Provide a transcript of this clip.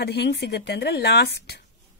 ಅದು ಹೆಂಗ್ ಸಿಗುತ್ತೆ ಅಂದ್ರೆ ಲಾಸ್ಟ್.